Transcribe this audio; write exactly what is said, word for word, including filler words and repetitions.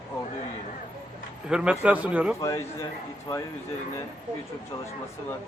Ordu üyeyim. Hürmetler sunuyorum. İtfaiyeciler, itfaiye üzerine birçok çalışması var.